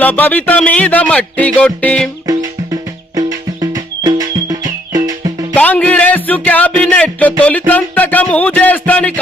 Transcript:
భవిత మీద మట్టి కొట్టి కాంగ్రెస్ క్యాబినెట్ తొలి సంతకము చేస్తని.